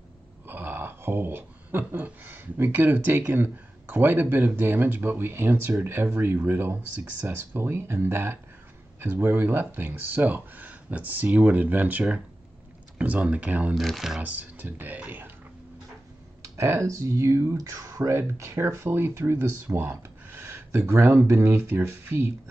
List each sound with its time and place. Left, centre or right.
0.5 s speech: right
13.7 s speech: centre
14.2 s speech: right
16.5 s speech: right
17.6 s speech: right
18.1 s speech: right